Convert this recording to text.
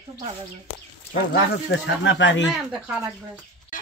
খুব ভালো লাগবে। ও গাছ হচ্ছে সাদনা পারি। খাওয়া লাগবে।